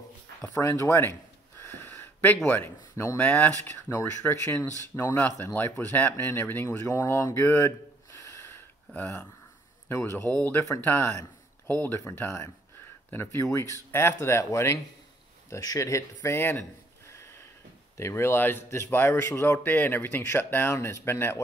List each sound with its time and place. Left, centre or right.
0.7 s speech: left
1.6 s a sound: left
2.3 s speech: left
7.5 s a sound: left
9.8 s speech: left
11.0 s speech: left
11.6 s speech: left
17.1 s a sound: left
17.9 s speech: left